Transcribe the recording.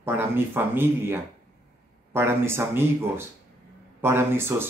Para mi familia, para mis amigos, para mi sociedad.